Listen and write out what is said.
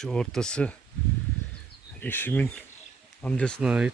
Şu ortası eşimin amcasına ait.